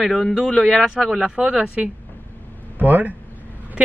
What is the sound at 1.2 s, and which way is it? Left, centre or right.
A man's voice, right.